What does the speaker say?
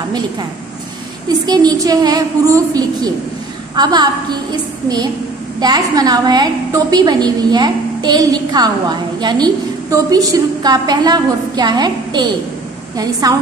में लिखा है। इसके नीचे है हुरूफ लिखिए। अब आपकी इसमें डैश बना हुआ है, टोपी बनी हुई है, टे लिखा हुआ है, यानी टोपी शुरू का पहला हुर्फ क्या है? टे, यानी साउंड।